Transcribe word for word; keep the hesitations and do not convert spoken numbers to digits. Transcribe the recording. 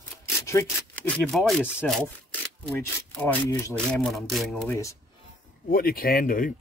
Trick, if you're by yourself, which I usually am when I'm doing all this, what you can do